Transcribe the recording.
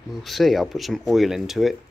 We'll see. I'll put some oil into it.